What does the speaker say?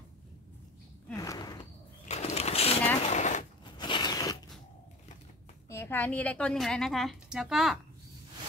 นี่นะ นี่ค่ะนี่ได้ต้นหนึ่งแล้วนะคะ แล้วก็